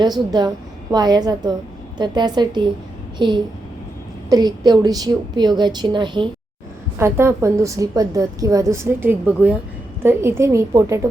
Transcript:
सुद्धा वाया जातं, तर त्यासाठी ही ट्रिक तेवढीशी उपयोगाची नाही. आता आपण दुसरी पद्धत किंवा दुसरी ट्रिक बघूया. तर इथे मी पोटॅटो.